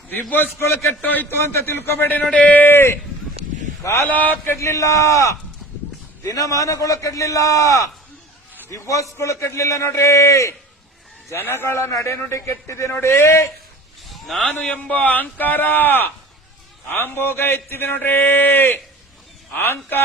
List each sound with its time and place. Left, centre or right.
0.1 s speech: left
0.6 s a man's voice: left
1.0 s speech: left
1.6 s speech: left
2.3 s speech: left
2.6 s speech: left
4.0 s speech: left
4.5 s a man's voice: left
11.3 s a man's voice: left
11.6 s a man's voice: left
12.9 s a man's voice: left
14.1 s a sound: centre
14.4 s speech: left